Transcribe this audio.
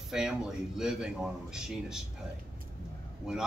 Family living on a machinist pay. When